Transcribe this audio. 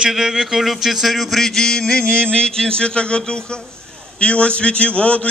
Человеколюбче Царю, приди ныне и нитем Святаго Духа, и освяти воду.